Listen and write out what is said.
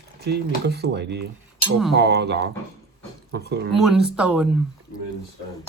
ที่นี้ก็สวยดีโอปอเหรอมันคือ Moonstone Moonstone.